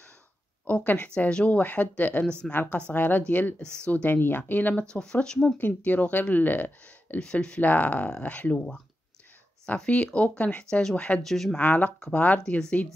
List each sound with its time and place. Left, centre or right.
0.7 s speech: left
4.9 s speech: centre
5.6 s speech: left
7.2 s speech: centre
11.5 s speech: left